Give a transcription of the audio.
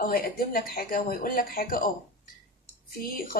أو هيقدم لك حاجة أو هيقول لك حاجة. في.